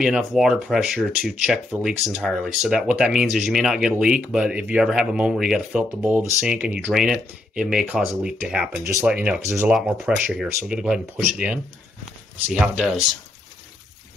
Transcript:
Enough water pressure to check for leaks entirely. So that what that means is you may not get a leak, but if you ever have a moment where you got to fill up the bowl of the sink and you drain it, it may cause a leak to happen. Just letting you know, because there's a lot more pressure here. So we're going to go ahead and push it in, see how it does.